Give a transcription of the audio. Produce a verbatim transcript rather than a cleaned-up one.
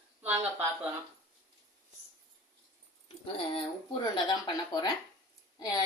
வாங்க பார்க்கலாம். உப்புருண்டை தான் பண்ண போகிறேன்.